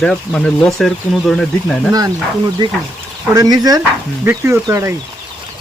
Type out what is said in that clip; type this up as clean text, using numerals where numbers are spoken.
এটা মানে লসের কোনো ধরনের দিক নাই না? না না, কোনো দিক নেই, ওটা নিজের ব্যক্তিগত এটাই।